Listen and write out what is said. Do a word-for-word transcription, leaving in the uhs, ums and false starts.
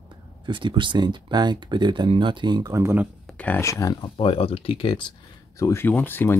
fifty percent back, better than nothing. I'm gonna cash and buy other tickets. So if you want to see my